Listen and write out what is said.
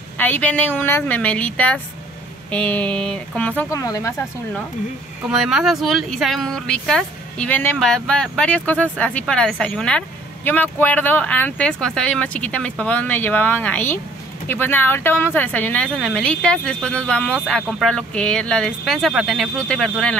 Ahí venden unas memelitas, como son como de masa azul, ¿no? Como de masa azul y saben muy ricas. Y venden varias cosas así para desayunar. Yo me acuerdo antes, cuando estaba yo más chiquita, mis papás me llevaban ahí. Y pues nada, ahorita vamos a desayunar esas memelitas. Después nos vamos a comprar lo que es la despensa para tener fruta y verdura en la